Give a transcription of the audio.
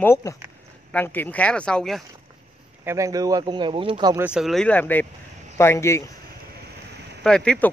Nè, đăng kiểm khá là sâu nhé. Em đang đưa qua công nghệ 4.0 để xử lý làm đẹp toàn diện. Rồi tiếp tục.